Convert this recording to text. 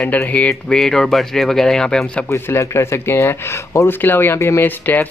Gender, height, wait और birthday वगैरह यहाँ पे हम सब कुछ सिलेक्ट कर सकते हैं। और उसके अलावा यहाँ पे हमें स्टेप्स।